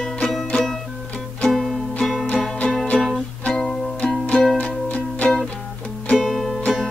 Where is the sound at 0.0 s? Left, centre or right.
Centre.